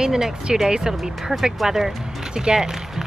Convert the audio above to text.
In the next 2 days, so it'll be perfect weather to get